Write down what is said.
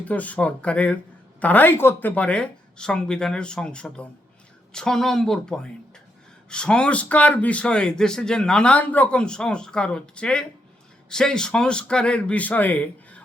সরকারের তারাই করতে পারে সংবিধানের সংশোধন। 6 নম্বর পয়েন্ট, সংস্কার বিষয়ে দেশে যে নানান রকম সংস্কার হচ্ছে, সেই সংস্কারের বিষয়ে।